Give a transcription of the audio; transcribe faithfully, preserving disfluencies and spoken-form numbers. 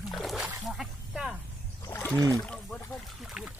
হুম।